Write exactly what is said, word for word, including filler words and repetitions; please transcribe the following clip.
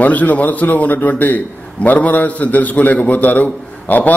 మనుషుల మనస్సులో ఉన్నటువంటి మర్మరహస్యం తెలుసుకోలేకపోతారు. అపా.